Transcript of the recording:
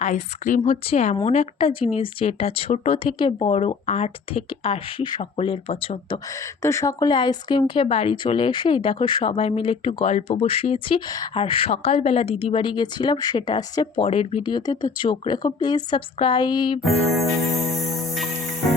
Ice cream হচ্ছে এমন একটা জিনিস যেটা ছোট থেকে বড়, 8 থেকে 80 সকলের পছন্দ। তো সকলে আইসক্রিম খেয়ে বাড়ি চলে এসেই দেখো সবাই মিলে একটু গল্প বসিয়েছি। আর সকালবেলা দিদি বাড়ি গেছিলাম, সেটা আসছে পরের ভিডিওতে, তো চোখ রেখো, প্লিজ সাবস্ক্রাইব।